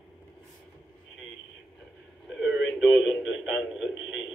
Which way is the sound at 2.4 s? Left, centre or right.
Centre.